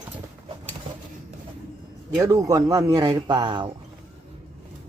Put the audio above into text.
เดี๋ยวดูก่อนว่ามีอะไรหรือเปล่า